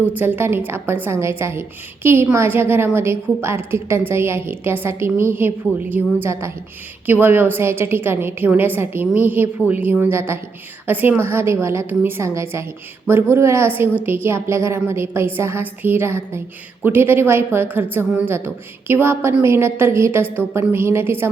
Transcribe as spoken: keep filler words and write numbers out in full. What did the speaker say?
उचलतानाच आपण सांगायचं आहे की माझ्या घरामध्ये खूप आर्थिक टंचाई आहे, त्यासाठी मी हे फूल घेऊन जात आहे किंवा व्यवसायाच्या ठिकाणी ठेवण्यासाठी मी हे फूल घेऊन जात आहे, असे महादेवाला तुम्ही सांगायचं आहे. भरपूर वेळा असे होते की आपल्या घरामध्ये पैसा हा स्थिर राहत नाही, कुठेतरी वायफळ खर्च होऊन जातो किंवा आपण मेहनत तर घेत असतो पण मेहनतीचा.